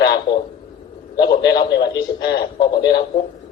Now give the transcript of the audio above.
ราคม แล้วผมได้รับในวันที่15พอผมได้รับปุ๊บ